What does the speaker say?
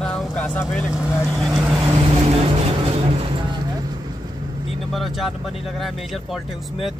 रहा हूँ कांसाबेल एक गाड़ी लेने के लिए। 3 नंबर और 4 नंबर नहीं लग रहा है, मेजर फॉल्ट है उसमें।